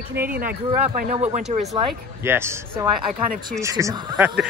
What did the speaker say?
Canadian, I grew up, I know what winter is like. Yes. So I kind of choose to not.